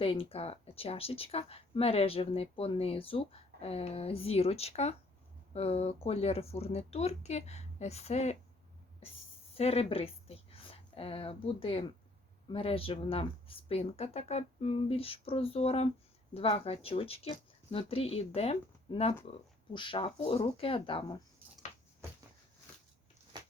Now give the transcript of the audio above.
Тенька чашечка, мереживний понизу, зірочка, колір фурнитурки серебристий. Буде мереживна спинка така більш прозора, два гачочки, внутрі йде на пушапу руки Адама.